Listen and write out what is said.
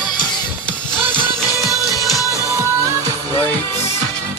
Lights.